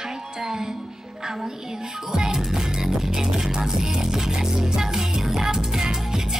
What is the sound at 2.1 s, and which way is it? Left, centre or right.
Music, right.